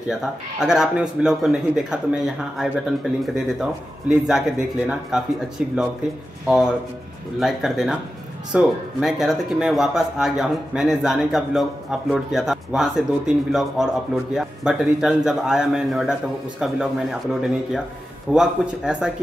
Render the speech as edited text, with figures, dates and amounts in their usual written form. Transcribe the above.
किया था। अगर आपने उस ब्लॉग को नहीं देखा तो मैं यहाँ आई बटन पे लिंक दे देता हूँ, प्लीज़ जाके देख लेना, काफ़ी अच्छी ब्लॉग थी और लाइक कर देना। मैं कह रहा था कि मैं वापस आ गया हूँ। मैंने जाने का ब्लॉग अपलोड किया था, वहाँ से 2-3 ब्लॉग और अपलोड किया, बट रिटर्न जब आया मैं नोएडा तो उसका ब्लॉग मैंने अपलोड नहीं किया। हुआ कुछ ऐसा कि